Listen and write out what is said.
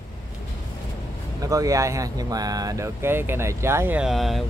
Nó có gai ha, nhưng mà được cái cây này trái.